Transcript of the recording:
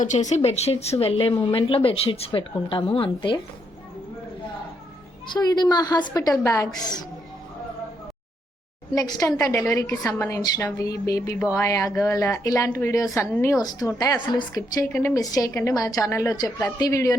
వచ్చేసి బెడ్షీట్స్ వెళ్ళే మూమెంట్లో బెడ్షీట్స్ పెట్టుకుంటాము అంతే. సో ఇది మా hospital bags. Next అంతా డెలివరీకి సంబంధించినవి, బేబీ బాయ్ ఆ గర్ల్ ఇలాంటి వీడియోస్ అన్నీ వస్తూ ఉంటాయి. అసలు స్కిప్ చేయకండి, మిస్ చేయకండి. మన ఛానల్లో వచ్చే ప్రతి వీడియో.